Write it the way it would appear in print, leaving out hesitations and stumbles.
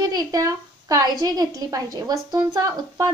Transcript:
रित्या काळजी घेतली पाहिजे. वस्तूंचा उत्पादन.